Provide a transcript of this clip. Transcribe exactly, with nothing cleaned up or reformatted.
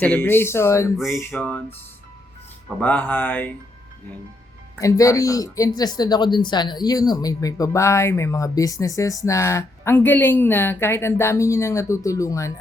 Celebrations. Celebrations, pabahay, yan. And very interested ako dun sa ano, yun, no, may, may pabahay, may mga businesses na ang galing na kahit ang dami niyo nang natutulungan.